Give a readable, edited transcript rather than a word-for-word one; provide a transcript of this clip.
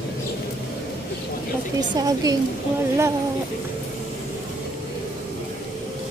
Pati saging, wala.